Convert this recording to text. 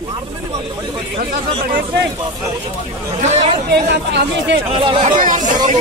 आगे से।